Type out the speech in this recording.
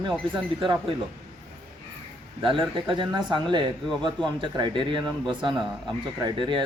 आमी ऑफिसान भितर आपयलो जाल्यार ताका जेन्ना सांगलें की बाबा, तूं आमच्या क्रायटेरियनान बसना, आमचो क्रायटेरिया.